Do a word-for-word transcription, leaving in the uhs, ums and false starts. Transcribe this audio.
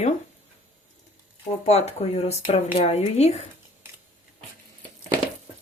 Лопаткою розправляю їх.